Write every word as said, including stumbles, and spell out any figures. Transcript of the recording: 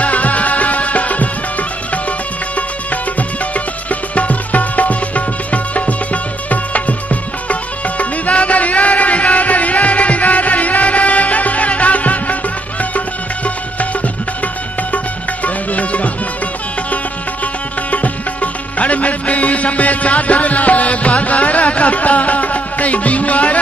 अड़ मिस्की शपे चादर लाले बाजार कप्ता तई दीवार।